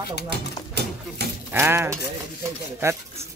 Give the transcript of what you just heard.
À.